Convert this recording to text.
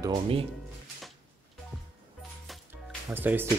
2000. Asta este.